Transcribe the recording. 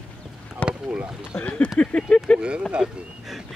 Apa pula di sini? Ya, itu satu.